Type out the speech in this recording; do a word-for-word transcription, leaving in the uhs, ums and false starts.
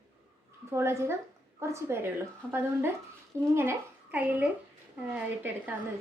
Follow ചെയ്ത കുറച്ച് പേരേ ഉള്ളൂ. അപ്പോൾ അതുകൊണ്ട് ഇങ്ങനെ കയ്യിൽ ഇട്ടെടുക്കാമെന്ന്.